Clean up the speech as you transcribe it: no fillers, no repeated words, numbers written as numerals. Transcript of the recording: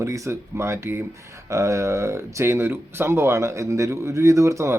Memories മാറ്റുകയും ചെയ്യുന്നൊരു സംഭവമാണ് ഇതിന്റെ ഒരു ഇതിവൃത്തം എന്ന്.